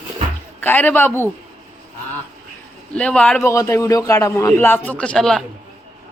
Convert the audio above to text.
काय रे बाबू, लय वाट बघत आहे व्हिडिओ काढा म्हणून. लाजतोच कशाला?